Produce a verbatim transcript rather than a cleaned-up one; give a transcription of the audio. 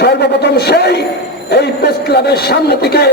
সর্বপ্রথম সেই এই প্রেস ক্লাবের সামনে থেকে।